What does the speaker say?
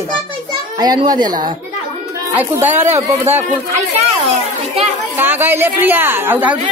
आया नुआ देला। आई कुल दया रे दया कुल। कहाँ गए ले प्रिया? Out out.